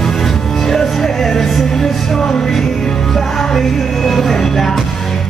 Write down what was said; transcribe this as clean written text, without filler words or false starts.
Just let us sing a story about you and I.